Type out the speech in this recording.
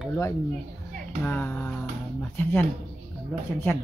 Luai ma sian sian, luai sian sian.